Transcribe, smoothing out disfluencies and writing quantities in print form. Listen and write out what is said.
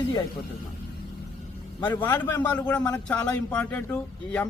Easy అయిపోతుంది మనకు. మరి వార్డు మెంబర్లు కూడా మనకు చాలా ఇంపార్టెంట్. ఈ.